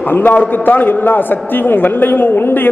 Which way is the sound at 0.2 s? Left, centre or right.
Left.